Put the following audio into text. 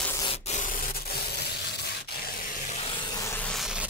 (no speech)